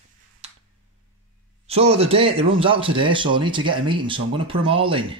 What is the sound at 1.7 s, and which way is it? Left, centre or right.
Speech, centre.